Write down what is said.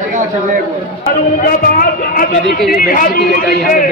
ये देखिए, ये बैठने की जगह यहाँ पे।